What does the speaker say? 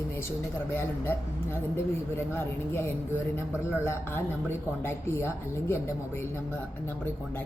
യേശുവിന്റെ കൃപയാലുണ്ട്. അതിന്റെ വിവരങ്ങൾ അറിയണമെങ്കിൽ ആ എൻക്വയറി നമ്പറിലുള്ള ആ നമ്പറിൽ കോൺടാക്റ്റ് ചെയ്യുക, അല്ലെങ്കിൽ എന്റെ മൊബൈൽ നമ്പറിൽ കോൺടാക്ട്.